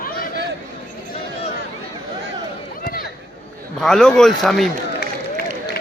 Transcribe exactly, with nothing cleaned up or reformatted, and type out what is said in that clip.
ভালো গোল শামিম।